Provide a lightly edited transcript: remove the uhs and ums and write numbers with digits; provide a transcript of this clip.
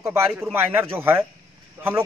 Baripur minor जो है, हम लोग।